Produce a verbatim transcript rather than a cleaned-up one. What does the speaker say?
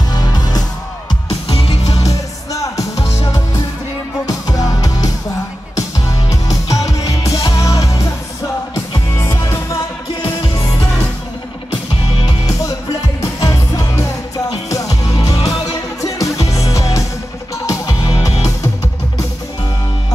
Vi fremdeles nært, men jeg kjenner at du driver bort fra meg. Jeg mente det jeg sa, selv om jeg ikke visste det. Og det ble en sannhet da fra magen til bevissthet.